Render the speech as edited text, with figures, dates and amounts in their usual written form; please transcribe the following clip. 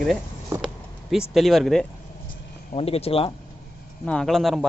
இது பீஸ் தெளிவாக இருக்குது, வண்டிக்கு வச்சுக்கலாம். நான் அகலந்தாரம்.